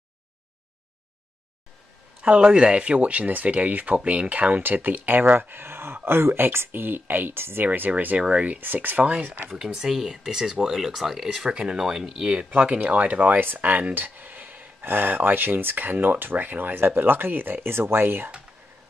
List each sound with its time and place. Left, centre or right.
2.2 s speech: right
8.2 s speech: right
8.5 s speech: right
9.5 s speech: centre
12.4 s speech: right
13.5 s a sound: right
14.9 s speech: right